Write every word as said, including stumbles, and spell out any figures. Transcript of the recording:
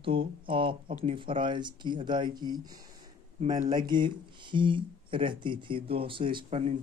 तो आप अपने फ़राइज़ की अदायगी में लगे ही रहते थे। दोहस ٲسۍ पनٕنۍ।